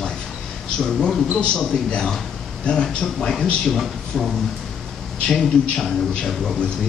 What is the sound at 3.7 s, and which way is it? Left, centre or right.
Speech, centre.